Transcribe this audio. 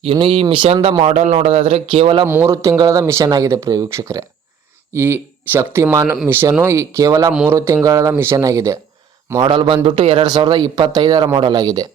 ಇನ್ನು ಈ ಮಿಷನ್ದ ಮಾಡೆಲ್ ನೋಡೋದಾದರೆ ಕೇವಲ 3 ತಿಂಗಳದ ಮಿಷನ್ ಆಗಿದೆ ಪ್ರಿಯ ವೀಕ್ಷಕರೇ. ಈ ಶಕ್ತಿಮಾನ್ ಮಿಷನು ಕೇವಲ 3 ತಿಂಗಳ ಮಿಷನ್ ಆಗಿದೆ. ಮಾಡೆಲ್ ಬಂದ್ಬಿಟ್ಟು 2025ರ ಮಾಡೆಲ್ ಆಗಿದೆ.